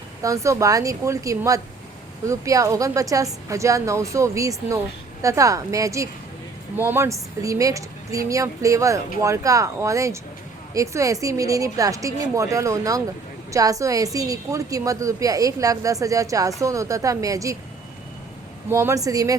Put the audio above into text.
312ની કુલ કિંમત રૂપિયા 49,920નો તથા Magic Moments Remix Premium Flavour Vodka Orange 180 મિલીની પ્લાસ્ટિકની બોટલો નંગ 480ની કુલ કિંમત રૂપિયા 1,10,400નો તથા મેજિક મોમન્ટ્સ રિમેક્સ.